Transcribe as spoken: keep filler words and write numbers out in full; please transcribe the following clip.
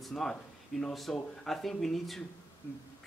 It's not, you know. So I think we need to.